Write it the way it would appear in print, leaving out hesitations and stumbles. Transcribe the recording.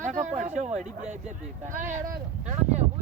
નકર પડશો વળી બે બે ભેગા. હા, હેડો. હેડો બે.